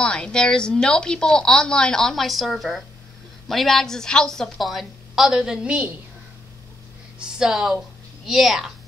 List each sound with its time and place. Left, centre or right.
0.0 s a woman's voice: centre
7.2 s a woman's voice: centre